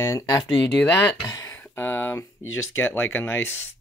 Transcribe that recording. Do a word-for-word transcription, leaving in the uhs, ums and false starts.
And after you do that, um, you just get like a nice